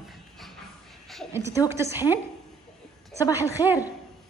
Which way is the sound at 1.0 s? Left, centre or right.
Centre.